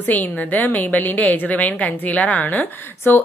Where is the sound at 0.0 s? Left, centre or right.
Left.